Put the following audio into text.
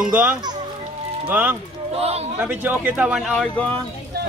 Gong? Gong? Gong. Videoke kita 1 hour, Gong.